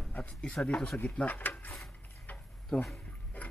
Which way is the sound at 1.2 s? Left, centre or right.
Left.